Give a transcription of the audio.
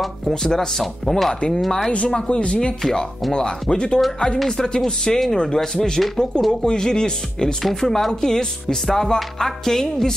Consideração. Vamos lá, tem mais uma coisinha aqui, ó. Vamos lá. O editor administrativo sênior do SVG procurou corrigir isso. Eles confirmaram que isso estava aquém de